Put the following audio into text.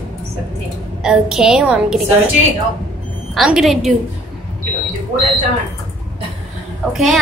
17. Okay, well, I'm gonna 17. No. I'm gonna do. You know, you do one at a time. Okay.